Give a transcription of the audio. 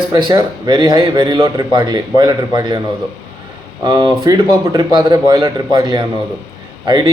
Pressure very high, very low trip ಆಗಲಿ, boiler trip ಆಗಲಿ ಅನ್ನೋದು. Feed pump trip ಆದರೆ ಬಾಯ್ಲರ್ ಟ್ರಿಪ್ ಆಗಲಿ ಅನ್ನೋದು. ಐಡಿ.